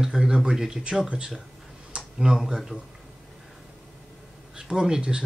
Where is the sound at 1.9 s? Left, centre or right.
Right.